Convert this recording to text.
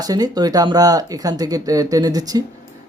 আসেনি, তো এটা আমরা এখান থেকে টেনে দিচ্ছি।